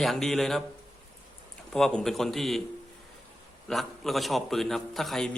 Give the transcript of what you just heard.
อย่างดีเลยนะครับ เพราะว่าผมเป็นคนที่ รักแล้วก็ชอบปืนนะครับ ถ้าใครมี